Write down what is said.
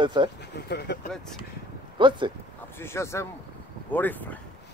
Kleci. Kleci. A přišel jsem o rifle.